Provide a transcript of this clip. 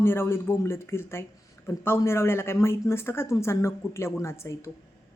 रावळीत बोंबलत फिरताय. पण पाहुणे रावळ्याला काय माहीत नसतं का तुमचा नख कुठल्या गुणाचा येतो?